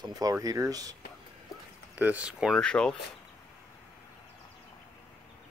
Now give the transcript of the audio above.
Sunflower heaters, this corner shelf.